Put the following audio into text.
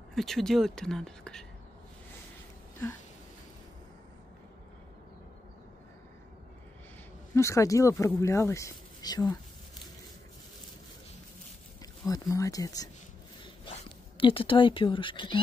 А что делать-то надо, скажи? Да? Ну, сходила, прогулялась. Все. Вот, молодец. Это твои перышки, да?